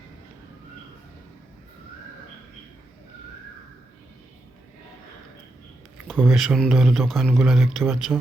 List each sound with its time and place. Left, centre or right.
6.1 s a man's voice: centre